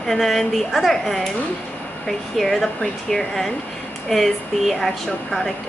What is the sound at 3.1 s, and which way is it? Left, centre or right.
Speech, centre.